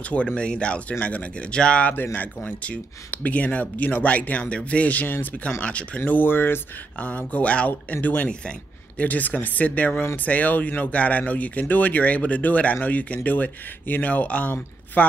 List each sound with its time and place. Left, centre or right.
0.1 s speech: centre
5.6 s speech: left
5.9 s speech: left
7.0 s speech: left
8.3 s a sound: centre
9.0 s speech: left